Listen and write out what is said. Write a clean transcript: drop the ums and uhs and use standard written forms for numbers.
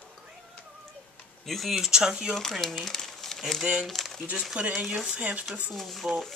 You can use chunky or creamy, and then you just put it in your hamster food bowl.